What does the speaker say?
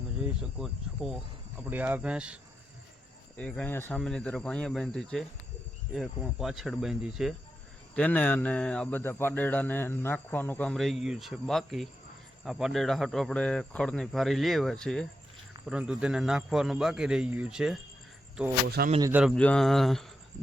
તમે જોઈ શકો છો, આપણી આ ભેંસ એક અહીંયા સામેની તરફ અહીંયા બાંધી છે, એક પાછળ બાંધી છે તેને. અને આ બધા પાડેડાને નાખવાનું કામ રહી ગયું છે બાકી. આ પાડેડા હાટુ આપણે ખડની ભારી લઈ આવ્યા છીએ, પરંતુ તેને નાખવાનું બાકી રહી ગયું છે. તો સામેની તરફ.